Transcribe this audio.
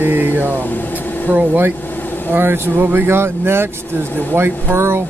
The pearl white. Alright, so what we got next is the white pearl.